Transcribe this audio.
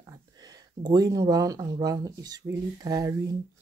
And going round and round is really tiring.